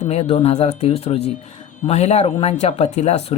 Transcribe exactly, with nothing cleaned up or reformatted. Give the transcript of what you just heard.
मे दोन हजार तेवीस रोजी महिला रुग्णांच्या पतीला.